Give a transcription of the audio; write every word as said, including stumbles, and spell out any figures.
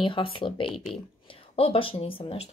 Hustler Baby. Ovo baš nisam nešto.